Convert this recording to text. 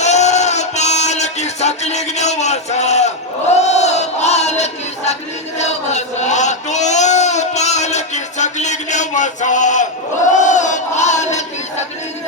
पालकी सकलिक देव बसा. ओ पालकी सकलीक देव बसा. तो पालकी सकलिक देव बसा. ओ पालकी सकलीक.